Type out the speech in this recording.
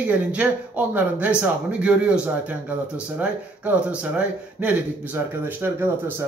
Gelince onların da hesabını görüyor zaten Galatasaray. Galatasaray ne dedik biz arkadaşlar? Galatasaray.